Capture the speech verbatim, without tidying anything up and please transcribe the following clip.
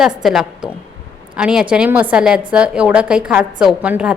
जास्त लागतो आणि याच्याने मसाल्याचं एवढं काही खास चव पण राहत.